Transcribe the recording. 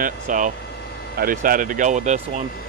So I decided to go with this one.